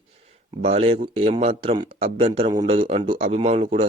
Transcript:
బాలయ్యకు ఏమాత్రం అభ్యంతరం ఉండదు అంటూ అభిమానులు కూడా.